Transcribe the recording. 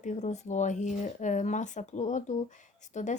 Напіврозлогі, маса плоду 110.